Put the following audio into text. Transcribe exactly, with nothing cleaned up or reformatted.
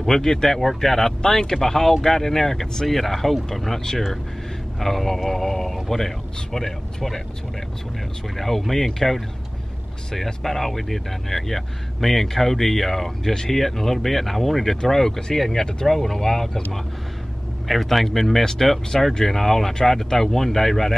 We'll get that worked out. I think if a hog got in there, I could see it. I hope. I'm not sure. Oh, what else? What else? What else? What else? What else? We did? Oh, me and Cody. Let's see, that's about all we did down there. Yeah, me and Cody uh, just hit a little bit, and I wanted to throw because he hadn't got to throw in a while because my everything's been messed up, surgery and all. And I tried to throw one day right